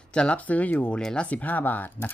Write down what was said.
จะรับซื้ออยู่เหรียญละ 15 บาทนะ